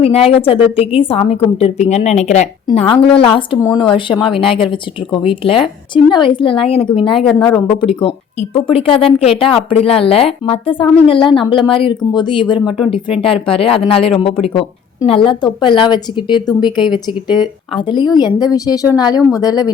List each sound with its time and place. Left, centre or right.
0.0 s speech: left
7.1 s a woman's voice: centre
7.5 s speech: centre
12.5 s a woman's voice: centre
13.2 s a woman's voice: left